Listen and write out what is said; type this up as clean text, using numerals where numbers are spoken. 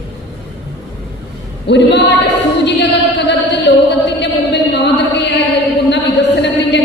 ഒരുപാട് സൂചികകൾക്കകത്ത് ലോകത്തിന്റെ മുമ്പിൽ മാതൃകയായി നിൽക്കുന്ന വികസനത്തിന്റെ.